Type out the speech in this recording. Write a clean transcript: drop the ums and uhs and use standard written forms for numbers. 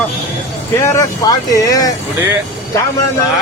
KRS party Chamarajanagar.